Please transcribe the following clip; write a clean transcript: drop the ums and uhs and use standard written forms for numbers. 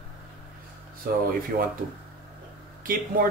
So if you want to keep more